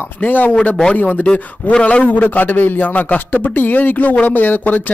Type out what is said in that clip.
ஸ்னேகாவோட பாடியை வந்துட்டு ஓரளவுக்கு கூட காட்டவே இல்லையா. நான் கஷ்டப்பட்டு 7 கிலோ உடம்பை குறைச்சேன்.